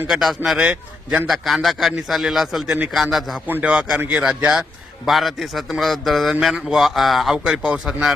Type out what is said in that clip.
संकट असणार आहे. ज्यांचा कांदा काढणी चाललेला असेल त्यांनी कांदा झाकून ठेवा, कारण की राज्यात 12 ते 17 दरम्यान अवकाळी पाऊस असणार.